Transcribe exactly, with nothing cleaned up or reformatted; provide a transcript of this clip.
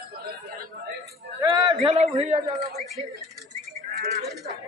ए झलो भैया जगह।